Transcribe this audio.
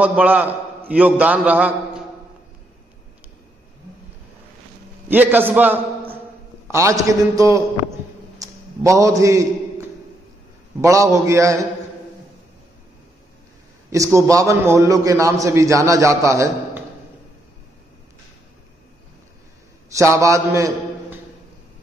बहुत बड़ा योगदान रहा। ये कस्बा आज के दिन तो बहुत ही बड़ा हो गया है। इसको 52 मोहल्लों के नाम से भी जाना जाता है। शाहबाद में।